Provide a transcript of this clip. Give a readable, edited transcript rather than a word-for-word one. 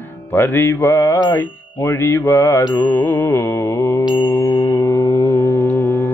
பரிவாய் மொழிவாரோ.